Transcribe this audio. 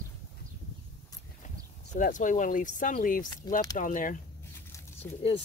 So that's why you want to leave some leaves left on there so there is